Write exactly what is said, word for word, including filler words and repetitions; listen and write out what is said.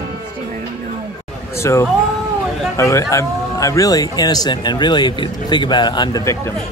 Steve, I don't know. So I, I'm, I'm really innocent, and really, if you think about it, I'm the victim.